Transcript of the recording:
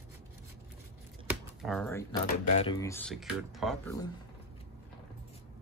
All right, now the battery is secured properly.